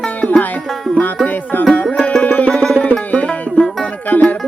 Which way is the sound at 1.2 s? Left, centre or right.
Left.